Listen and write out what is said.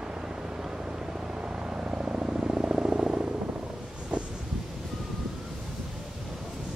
(no speech)